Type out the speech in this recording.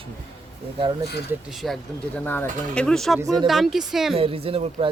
এই কারণে printed tissue একদম যেটা না এখন এগুলো সবগুলোর দাম কি same? Reasonable price.